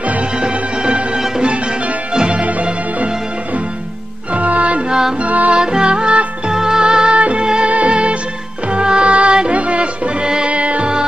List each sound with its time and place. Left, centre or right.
0.4 s music: right
4.4 s music: right
5.5 s music: right
6.5 s music: right
7.2 s music: right
10.2 s music: right
10.5 s music: right